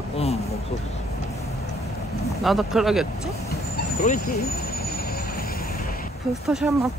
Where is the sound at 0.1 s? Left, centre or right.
Centre.